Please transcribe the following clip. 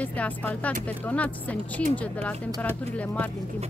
Este asfaltat, betonat, se încinge de la temperaturile mari din timpul.